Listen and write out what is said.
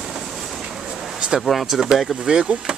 Step around to the back of the vehicle.